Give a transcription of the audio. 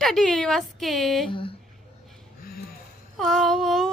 ডিম আজকে।